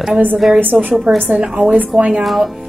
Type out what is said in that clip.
I was a very social person, always going out.